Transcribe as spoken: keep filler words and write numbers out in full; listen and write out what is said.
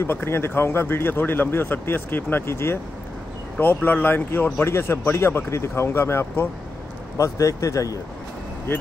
बकरियां दिखाऊंगा। वीडियो थोड़ी लंबी हो सकती है, स्किप ना कीजिए। Top blood line की और बढ़िया से बढ़िया बकरी दिखाऊंगा मैं आपको, बस देखते जाइए। ये।